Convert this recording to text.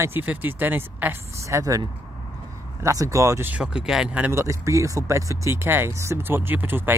1950s Dennis F7. That's a gorgeous truck again. And then we've got this beautiful Bedford TK, similar to what Jupiter was based.